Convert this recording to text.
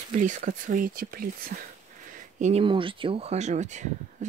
Близко от своей теплицы и не можете ухаживать.